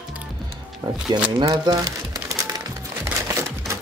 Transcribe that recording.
Aquí ya no hay nada.